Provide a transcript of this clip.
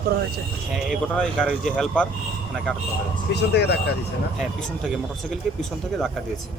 করা হয়েছে। হ্যাঁ, এই ঘটনায় গাড়ির যে হেল্পার ওনাকে আটক করা হয়েছে। পিছন থেকে ধাক্কা দিছে না? হ্যাঁ, পিছন থেকে, মোটরসাইকেলকে পিছন থেকে ধাক্কা দিয়েছে।